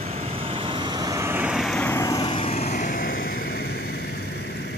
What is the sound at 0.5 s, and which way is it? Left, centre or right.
Vehicle, right.